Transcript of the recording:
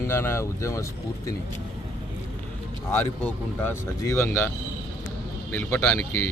తెలంగాణ ఉద్యమ స్ఫూర్తిని ఆరిపోకుండా సజీవంగా నిలపటానికి.